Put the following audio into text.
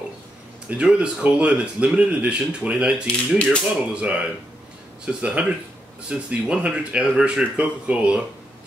Enjoy this cola in its limited edition 2019 New Year bottle design. Since the 100th anniversary of Coca-Cola,